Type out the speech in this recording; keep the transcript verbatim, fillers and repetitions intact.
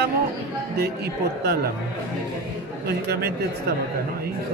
De hipotálamo. Lógicamente estaba acá, ¿no? Ahí.